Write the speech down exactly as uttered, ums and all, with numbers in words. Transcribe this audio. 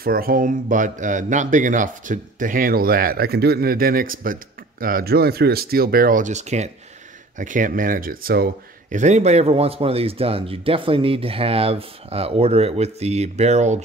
For a home, but uh, not big enough to, to handle that. I can do it in a Denix, but uh, drilling through a steel barrel, I just can't, I can't manage it. So if anybody ever wants one of these done, you definitely need to have, uh, order it with the barrel.